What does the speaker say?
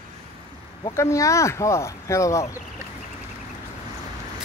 Vou caminhar, olha lá, ela lá.